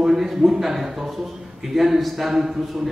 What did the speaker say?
Jóvenes muy talentosos que ya han estado incluso en